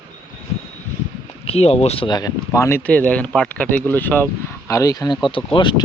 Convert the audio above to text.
কি অবস্থা দেখেন পানিতে, দেখেন পাটকাঠিগুলো সব। আর এখানে কত কষ্ট।